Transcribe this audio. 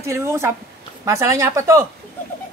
Ciliwung masalahnya apa tuh?